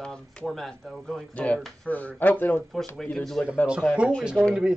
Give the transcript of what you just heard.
format though going forward for I hope they don't Force Awakens. either do like a metal pack. So who is going to be